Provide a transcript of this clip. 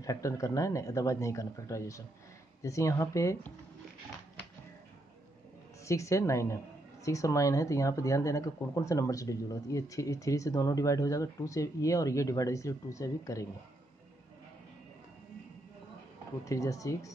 Factor करना है, नहीं अदरवाइज नहीं करना फैक्टराइजेशन। जैसे यहाँ पे 6 है 9 है, 6 और 9 है, तो यहाँ पे ध्यान देना कि कौन कौन से नंबर से डिविजिबल होगा। ये 3 से दोनों डिवाइड हो जाएगा, 2 से ये और ये डिवाइड, इसलिए 2 से भी करेंगे। 2 3 जा 6।